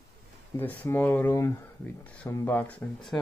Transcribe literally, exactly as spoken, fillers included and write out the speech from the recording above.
The small room with some bugs and